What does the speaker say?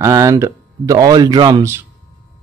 And the oil drums.